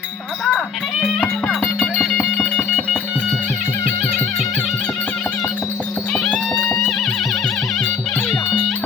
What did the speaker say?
தாத்தா.